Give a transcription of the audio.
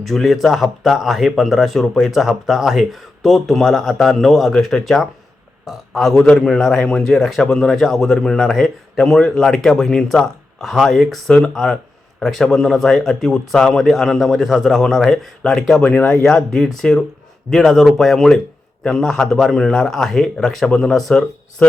जुलैचा हप्ता आहे, 1500 रुपयेचा हप्ता आहे, तो तुम्हाला आता 9 ऑगस्टच्या अगोदर मिळणार आहे, म्हणजे रक्षाबंधनाच्या अगोदर मिळणार आहे. त्यामुळे लाडक्या बहिणींचा हा एक सण रक्षाबंधनाचा आहे, अति उत्साहामध्ये आनंदामध्ये साजरा होणार आहे. लाडक्या बहिणींना या 1,500 रुपयामुळे त्यांना हातभार मिळणार आहे. रक्षाबंधना सण.